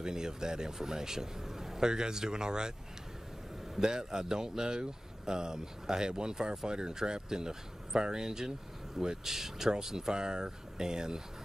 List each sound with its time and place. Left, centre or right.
0.0 s speech: right
3.8 s speech: right